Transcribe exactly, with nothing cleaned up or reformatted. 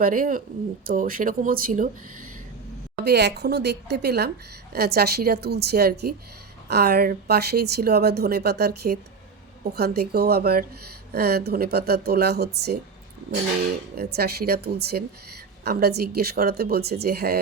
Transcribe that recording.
পারে, তো সেরকমও ছিল। তবে এখনও দেখতে পেলাম চাষিরা তুলছে আর কি। আর পাশেই ছিল আবার ধনেপাতার ক্ষেত, ওখান থেকেও আবার ধনেপাতা তোলা হচ্ছে, মানে চাষিরা তুলছেন। আমরা জিজ্ঞেস করাতে বলছে যে হ্যাঁ।